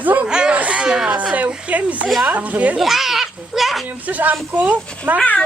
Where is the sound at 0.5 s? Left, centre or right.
Right.